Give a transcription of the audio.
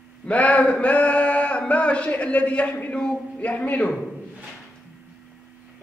ما الشيء الذي يحمله؟